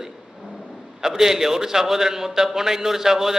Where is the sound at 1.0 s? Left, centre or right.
Centre.